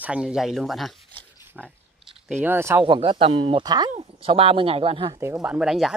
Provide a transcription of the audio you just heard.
Xanh dày luôn các bạn ha. Đấy. Thì sau khoảng cỡ tầm 1 tháng, sau 30 ngày các bạn ha, thì các bạn mới đánh giá.